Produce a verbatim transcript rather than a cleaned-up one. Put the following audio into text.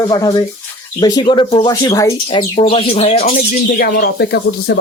পাঠাবে। বেশি করে প্রবাসী ভাই, এক প্রবাসী ভাইয়ের অনেক দিন থেকে আমার অপেক্ষা করতেছে।